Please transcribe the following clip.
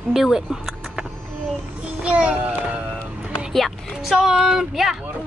Do it. Yeah. So, yeah.